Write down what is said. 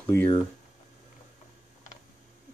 Clear.